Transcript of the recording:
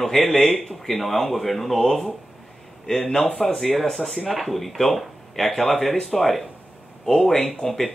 Reeleito, porque não é um governo novo, não fazer essa assinatura. Então, é aquela velha história. Ou é incompetência.